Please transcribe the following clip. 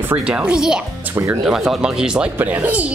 Freaked out? Yeah. It's weird. I thought monkeys like bananas.